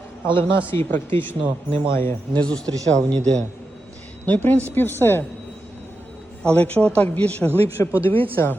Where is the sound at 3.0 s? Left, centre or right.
Centre.